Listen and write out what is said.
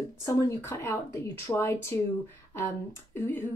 Someone you cut out that you tried to, who